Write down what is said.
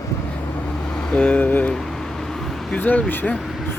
Güzel bir şey.